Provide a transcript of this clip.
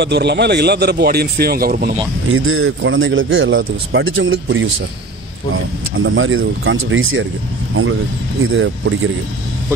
பார்த்து வரலாமா, இல்லை எல்லா தரப்பு ஆடியன்ஸையும் கவர் பண்ணுமா? இது குழந்தைங்களுக்கு எல்லாத்துக்கும், படித்தவங்களுக்கு புரியும் சார். அந்த மாதிரி இது கான்செப்ட் ஈஸியாக இருக்குது அவங்களுக்கு, இது பிடிக்கிறதுக்கு.